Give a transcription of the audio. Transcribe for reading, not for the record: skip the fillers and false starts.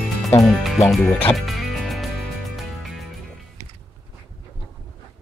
ต้องลองดูครับ